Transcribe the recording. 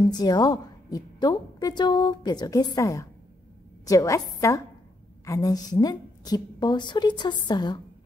심지어 입도 뾰족뾰족했어요. 좋았어. 아난시는 기뻐 소리쳤어요.